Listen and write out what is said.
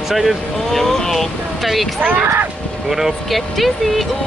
Excited? Oh, very excited. Going up. Get dizzy.